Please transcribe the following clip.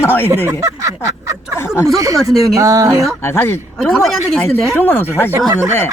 나와 있는데 이게. 조금 무서웠던 것 같은데 형님. 아니에요? 아, 사실 가만히 앉아 계시던데? 쫀 건 없어. 사실 쫀 건 없는데.